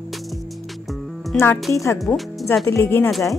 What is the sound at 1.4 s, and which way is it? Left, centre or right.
Speech, centre.